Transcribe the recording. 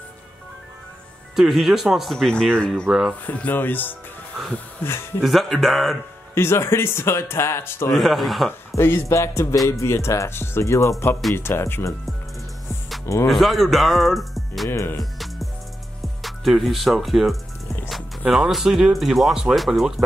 Dude, he just wants to be near you, bro. No, he's... Is that your dad? He's already so attached already. Yeah. Like, he's back to baby attached. It's like your little puppy attachment. Is that your dad? Yeah. Dude, he's so cute. Yeah, he's And honestly, dude, he lost weight, but he looks better.